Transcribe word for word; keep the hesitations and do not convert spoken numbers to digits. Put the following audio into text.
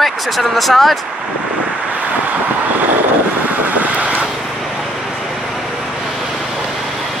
It said on the side.